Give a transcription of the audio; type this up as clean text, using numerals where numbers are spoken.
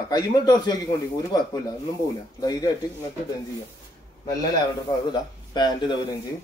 കയ്യുമ്പോൾ torch നോക്കിക്കൊണ്ടി, ഒരു കുഴപ്പമില്ല, ഒന്നും പോവില്ല. ധൈര്യമായിട്ട് നിങ്ങൾക്ക് ഇടുകയും ചെയ്യാം. നല്ല ലാവൻഡർ കളർ ഇതാ. പാന്റ് ഇതാ വരും ചെയ്യും.